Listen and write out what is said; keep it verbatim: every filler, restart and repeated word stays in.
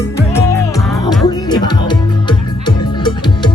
เอา